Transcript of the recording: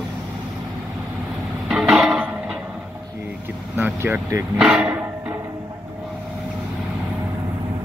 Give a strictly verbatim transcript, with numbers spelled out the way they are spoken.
कि कितना क्या टेक्निक।